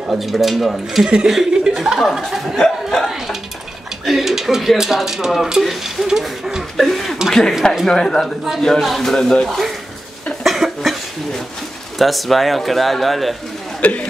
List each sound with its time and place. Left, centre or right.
0.1 s speech: centre
2.6 s speech: centre
4.0 s speech: centre
6.8 s a sound: centre
7.2 s speech: centre
10.4 s a sound: centre
12.0 s speech: centre
13.7 s speech: left